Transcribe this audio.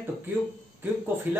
तो क्यूब को फिलअप।